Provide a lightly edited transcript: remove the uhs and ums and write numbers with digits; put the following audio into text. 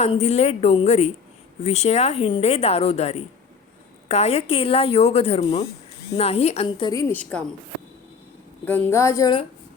बांधिले डोंगरी, विषया हिंडे दारोदारी. काय केला योगधर्म, नाही अंतरी निष्काम. गंगाजळ.